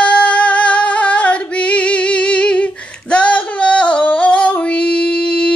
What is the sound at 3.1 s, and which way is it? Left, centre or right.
Female singing, centre.